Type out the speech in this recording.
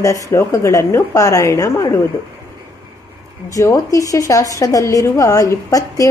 ಶ್ಲೋಕಗಳನ್ನು ಪಾರಾಯಣ ಮಾಡುವುದು. ಜ್ಯೋತಿಷ್ಯ ಶಾಸ್ತ್ರದಲ್ಲಿರುವ 27.